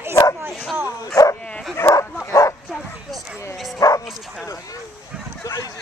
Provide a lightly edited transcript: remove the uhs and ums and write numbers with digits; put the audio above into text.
It's quite hard. Yeah. Yeah.